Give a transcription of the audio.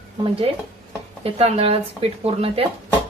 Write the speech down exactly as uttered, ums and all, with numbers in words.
म्हणजे ते तांदळाचं पीठ पूर्ण त्यात.